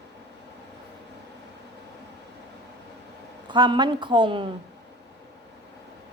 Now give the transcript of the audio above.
ความมั่นคง